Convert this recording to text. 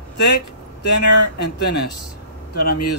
Thick, thinner, and thinnest that I'm using.